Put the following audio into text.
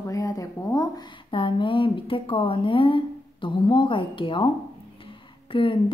해야 되고, 그다음에 밑에 거는 넘어갈게요. 근데.